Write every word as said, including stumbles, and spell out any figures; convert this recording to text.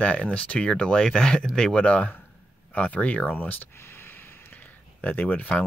That in this two-year delay that they would, uh, uh, three-year almost, that they would finally.